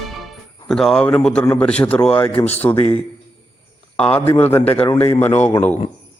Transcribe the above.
പിതാവിനും പുത്രനും പരിശുദ്ധ റൂഹായ്ക്കും സ്തുതി. ആദ്യം മുതൽ തന്റെ കരുണയും മനോഗുണവും.